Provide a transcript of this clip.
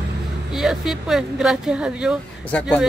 Y así pues, gracias a Dios. O sea, cuando